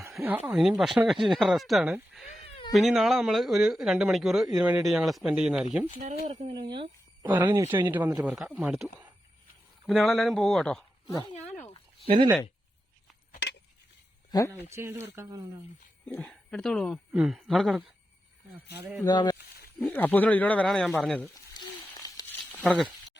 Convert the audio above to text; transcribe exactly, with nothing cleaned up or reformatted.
ആ, ഇനിയും ഭക്ഷണം കഴിച്ച് ഞാൻ റെസ്റ്റാണ്. പിന്നെ നാളെ നമ്മൾ ഒരു രണ്ട് മണിക്കൂർ ഇതിന് വേണ്ടിയിട്ട് ഞങ്ങൾ സ്പെൻഡ് ചെയ്യുന്നതായിരിക്കും. വിറക് ഇറക്കുന്നില്ല ഞാൻ. വിറക് ഉച്ച കഴിഞ്ഞിട്ട് വന്നിട്ട് പെറുക്കാം, മടുത്തു. അപ്പം ഞങ്ങളെല്ലാവരും പോകും കേട്ടോ. ഇതാ വരുന്നില്ലേ? ഏ? ഉച്ച കഴിഞ്ഞിട്ട് പെറുക്കാൻ എടുത്തോളൂ. ഉം, നടക്ക് നടക്ക്. ഇതാ അപ്പൂസിനോട് ഇതിലൂടെ വരാനാണ് ഞാൻ പറഞ്ഞത്. നടക്ക്.